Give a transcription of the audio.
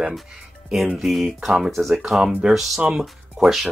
Them in the comments as they come. There's some questions.